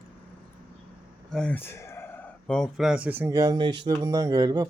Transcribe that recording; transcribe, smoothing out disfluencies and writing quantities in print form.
Evet. Pamuk Prenses'in gelme işi de bundan galiba.